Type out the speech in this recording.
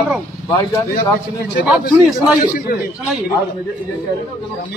भाईजान, आप सुनिए। आप सुनिए, सुनाइए, सुनाइए। आप मुझे ये कह रहे हैं ना।